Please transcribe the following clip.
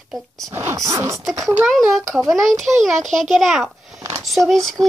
But since the corona, COVID-19, I can't get out. So basically,